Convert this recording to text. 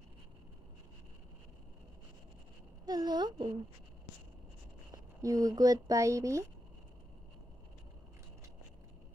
Hello. You a good baby?